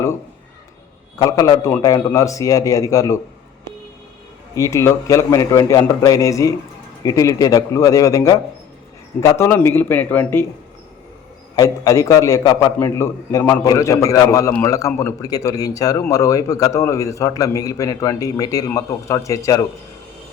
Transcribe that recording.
కలకలాడుతూ ఉంటాయంటున్నారు CRD అధికారులు. వీటిల్లో కీలకమైనటువంటి under drainage, utility డక్టులు, అదేవిధంగా గతంలో మిగిలిపోయినటువంటి అధికారుల యొక్క అపార్ట్మెంట్లు నిర్మాణ పనులు చేపట్టారు. గ్రామాల్లో ముళ్లకంపను ఇప్పటికే తొలగించారు. మరోవైపు గతంలో వివిధ చోట్ల మిగిలిపోయినటువంటి మెటీరియల్ మొత్తం ఒక చోట చేర్చారు.